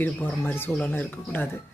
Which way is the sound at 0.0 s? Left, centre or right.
Left.